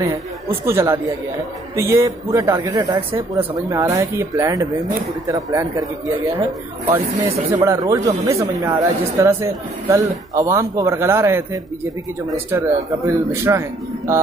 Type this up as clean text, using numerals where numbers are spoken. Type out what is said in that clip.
हैं उसको जला दिया गया है। तो ये पूरा टारगेटेड अटैक्स है, पूरा समझ में आ रहा है कि ये प्लान्ड वे में पूरी तरह प्लान करके किया गया है। और इसमें सबसे बड़ा रोल जो हमें समझ में आ रहा है, जिस तरह से कल अवाम को वरगला रहे थे बीजेपी के जो मिनिस्टर कपिल मिश्रा हैं,